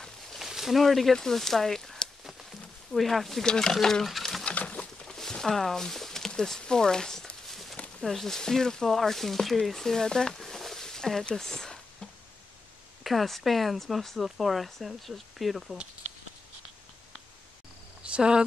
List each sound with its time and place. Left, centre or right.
0.4 s a sound: centre
1.1 s speech: centre
2.2 s a sound: centre
3.4 s speech: centre
4.1 s patter: centre
4.5 s bird: left
5.0 s a sound: centre
6.6 s speech: centre
8.0 s speech: centre
11.2 s a sound: centre
13.0 s speech: centre
18.1 s speech: right